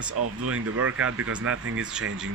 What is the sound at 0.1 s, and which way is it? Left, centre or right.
Speech, right.